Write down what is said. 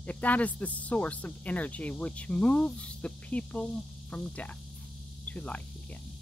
If that is the source of energy which moves the people from death to life again.